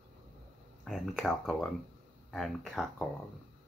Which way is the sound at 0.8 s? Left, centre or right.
Centre.